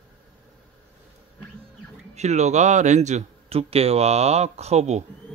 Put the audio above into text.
휠러가 렌즈 두께와 커브.